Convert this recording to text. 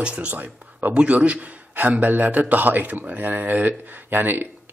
üstün sayıb. Və bu görüş Həmbəllərdə daha yəni.